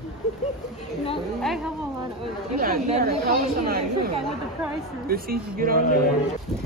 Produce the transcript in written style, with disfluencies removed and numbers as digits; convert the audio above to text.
No, I have a lot of You gotta call somebody. I forgot what the price is. To see if you get on there.